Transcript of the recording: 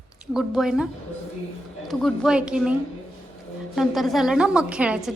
Good boy ना तू? Good boy की नाही? नंतर झालं ना मग खेळायचं.